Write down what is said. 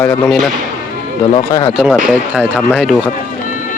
กันตรงนี้นะ เดี๋ยวเราค่อยหาจังหวะไปถ่ายทำมาให้ดูครับ